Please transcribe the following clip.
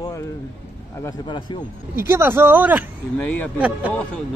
A la separación. ¿Y qué pasó ahora? Y me iba pintoso.